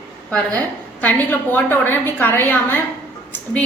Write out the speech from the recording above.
பாருங்க, தண்ணிக்குள்ள போட்ட உடனே அப்படி கரையாம இப்படி.